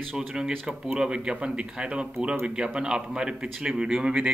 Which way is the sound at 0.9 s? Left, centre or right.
Centre.